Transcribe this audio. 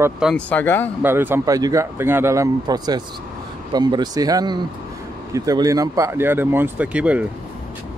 Proton Saga baru sampai juga, tengah dalam proses pembersihan. Kita boleh nampak dia ada monster cable.